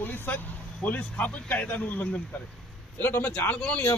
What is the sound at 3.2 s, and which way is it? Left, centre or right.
Speech, left.